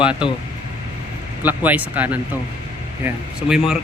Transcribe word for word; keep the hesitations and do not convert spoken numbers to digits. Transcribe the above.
To. Clockwise sa kanan to. Ayan. So may mga